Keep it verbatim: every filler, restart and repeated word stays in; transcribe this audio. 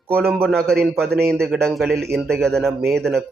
கொழும்பு நகரின் பதினைந்து இடங்களில் இன்றைய தினம் மே தின.